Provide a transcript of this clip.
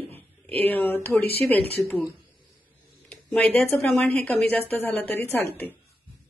थोडीशी वेलची पूड. मैद्याचं प्रमाण हे कमी जास्त झालं तरी चालते.